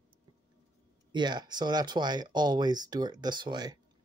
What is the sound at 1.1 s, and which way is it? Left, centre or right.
Speech, centre.